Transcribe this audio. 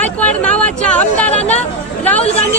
गायकवाड नावाच्या आमदारानं राहुल गांधी.